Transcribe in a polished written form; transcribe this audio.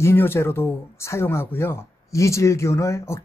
이뇨제로도 사용하고요. 이질균을